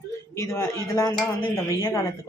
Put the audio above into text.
இதெல்லாம் தான் வந்து இந்த வெய்ய காலத்துக்கு.